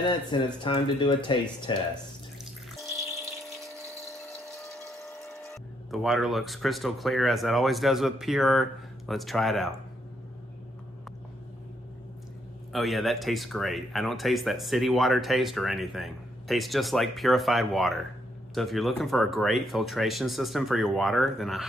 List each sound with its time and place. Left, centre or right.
0.0 s speech: centre
4.9 s speech: centre
12.7 s speech: centre